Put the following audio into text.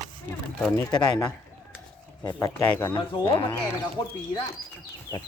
ตัวนี้ก็ได้นะ ใส่ปัจจัยก่อนนะ โสมันแก่นะกับคนปีละ ปัจ